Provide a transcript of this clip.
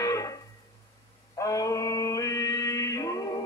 Only you.